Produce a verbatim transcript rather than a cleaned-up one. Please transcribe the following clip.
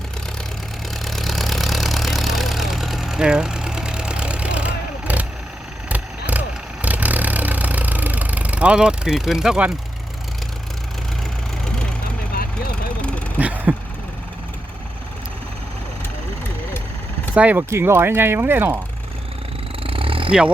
เออ เอารถขึ้นขึ้นสักวัน ใส่บักกิ่งลอยใหญ่มั้งได้หนอ เดี๋ยว